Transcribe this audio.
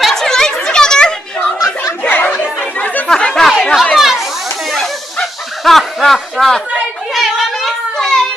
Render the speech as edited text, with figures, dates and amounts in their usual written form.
Put your legs together. Okay, hold on. Okay, let me explain.